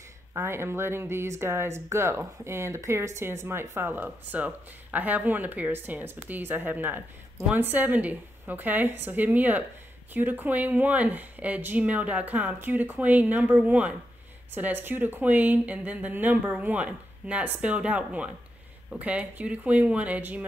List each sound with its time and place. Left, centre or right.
0.3 s speech: right